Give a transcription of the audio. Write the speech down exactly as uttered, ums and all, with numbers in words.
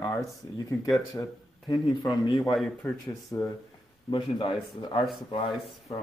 Arts. You can get a painting from me while you purchase uh, merchandise, art supplies from.